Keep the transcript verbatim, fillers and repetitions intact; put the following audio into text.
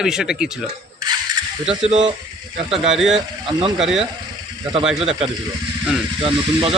বিষয়টা কি ছিল? এটা ছিল একটা গাড়ি, আননোন গাড়ি একটা বাইকে ধাক্কা দিছিল। হুম। এটা নতুন বাজার।